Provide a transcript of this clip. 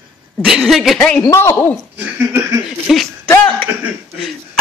The nigga ain't moved. He's stuck.